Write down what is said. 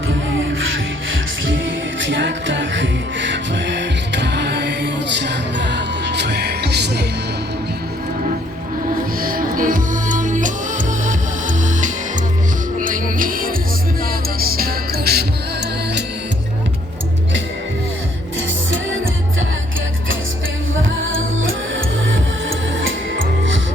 Бивши слід, як птахи, вертаються навесні. Мамо, мені не снилися кошмари, та все не так, як ти співала.